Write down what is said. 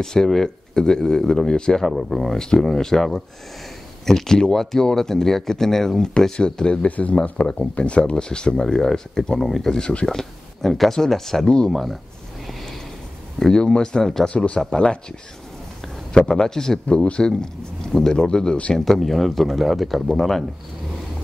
De la Universidad de Harvard, perdón, estudió en la Universidad de Harvard, el kilovatio hora tendría que tener un precio de 3 veces más para compensar las externalidades económicas y sociales. En el caso de la salud humana, ellos muestran el caso de los Apalaches. Los Apalaches se producen del orden de 200 millones de toneladas de carbón al año.